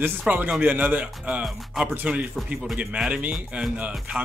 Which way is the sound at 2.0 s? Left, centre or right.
Right.